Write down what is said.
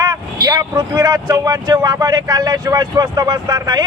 या पृथ्वीराज चव्हाणचे वाबाडे काढल्याशिवाय स्वस्त बसणार नाही.